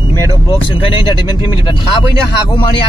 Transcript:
मेद' ब्लग्स। ओंखायनो एन्टारटेनमेन्ट फेमिलिफ्रा थाबैनो हागौमानि।